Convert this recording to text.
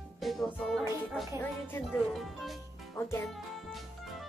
It was already done. Okay. You can do again.